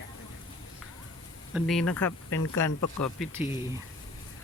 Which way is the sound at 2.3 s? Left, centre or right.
Left.